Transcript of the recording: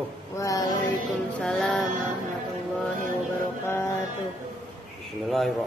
Waalaikumsalam warahmatullahi wabarakatuh. Bismillahirrahmanirrahim.